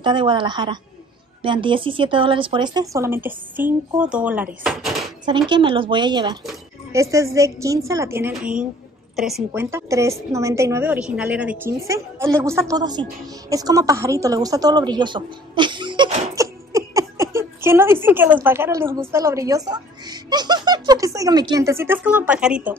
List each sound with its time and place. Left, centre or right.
0.0 s speech: centre
5.5 s a woman's voice: centre